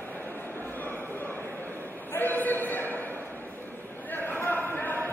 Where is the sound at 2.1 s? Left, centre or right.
Left.